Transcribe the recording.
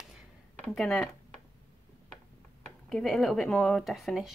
I'm gonna give it a little bit more definition.